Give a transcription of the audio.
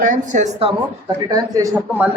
Times చేస్తాము. 30 times చేసినప్పుడు మళ్ళీ.